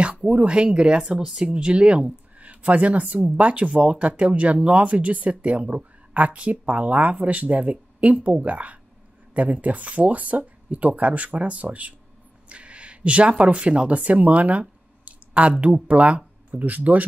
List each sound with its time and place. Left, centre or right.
0.3 s speech: right
1.2 s speech: centre
1.5 s speech: right